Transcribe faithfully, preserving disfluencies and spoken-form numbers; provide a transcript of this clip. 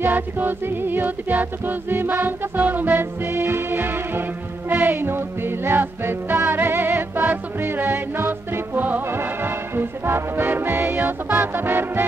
Piaci così, io ti piaccio così, manca solo un bel sì. È inutile aspettare, far soffrire i nostri cuori. Tu sei fatto per me, io sono fatta per te.